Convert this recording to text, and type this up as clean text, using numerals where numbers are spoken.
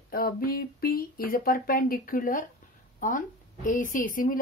BP is a perpendicular on AC. Similar.